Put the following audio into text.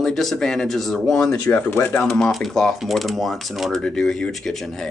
Only disadvantages are one, that you have to wet down the mopping cloth more than once in order to do a huge kitchen. Hey,